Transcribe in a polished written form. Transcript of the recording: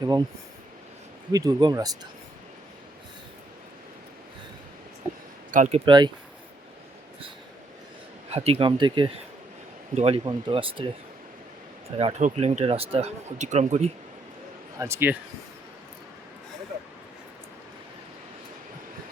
এবং খুবই দুর্গম রাস্তা। কালকে প্রায় হাতিগ্রাম থেকে দোয়ালি পর্যন্ত আসতে প্রায় 18 কিলোমিটার রাস্তা অতিক্রম করি। আজকে।